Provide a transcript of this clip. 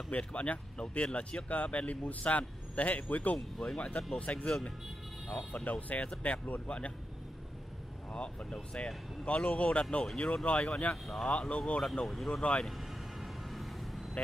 Đặc biệt các bạn nhé. Đầu tiên là chiếc Bentley Mulsanne thế hệ cuối cùng với ngoại thất màu xanh dương này. Đó, phần đầu xe rất đẹp luôn các bạn nhé. Đó, phần đầu xe cũng có logo đặt nổi như Rolls Royce các bạn nhé. Đó, logo đặt nổi như Rolls Royce này.